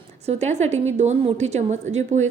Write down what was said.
so त्यासाठी मी 2 मोठे चम्मच जे पोहे